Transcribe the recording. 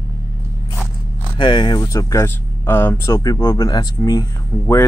Hey, what's up, guys? So people have been asking me where